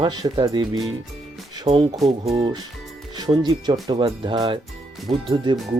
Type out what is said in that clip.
Mahasweta Devi, Shankha Ghosh, Sanjeev Chattopadhyay, Buddhadeb.